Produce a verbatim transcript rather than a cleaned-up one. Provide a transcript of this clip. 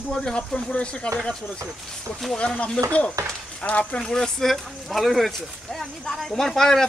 আজকে half pant পরে এসে কাজের কাজ করেছে, কচু বাগানে নামবে তো, আর হাফ প্যান্ট পরে এসছে, ভালোই হয়েছে। তোমার পায়ে ব্যথা।